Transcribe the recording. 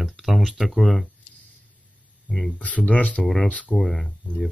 Потому что такое государство воровское, где